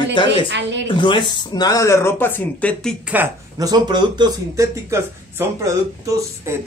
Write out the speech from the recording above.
No es nada de ropa sintética, no son productos sintéticos, son productos.